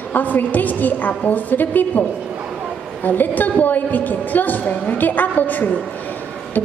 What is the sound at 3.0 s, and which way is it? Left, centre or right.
A woman's voice, left.